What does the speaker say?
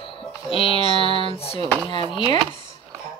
And see what we have here.